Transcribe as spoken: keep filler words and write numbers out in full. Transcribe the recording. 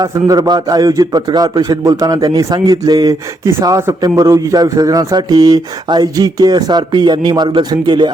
या संदर्भात आयोजित पत्रकार परिषदेत बोलताना त्यांनी सांगितले की सहा सप्टेंबर रोजीच्या विसर्जनासाठी I G K S R P यांनी मार्गदर्शन केले.